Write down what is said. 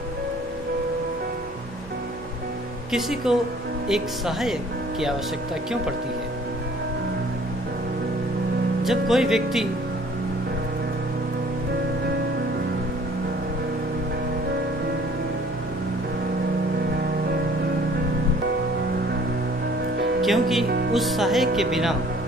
किसी को एक सहायक की आवश्यकता क्यों पड़ती है? जब कोई व्यक्ति क्योंकि उस सहायक के बिना।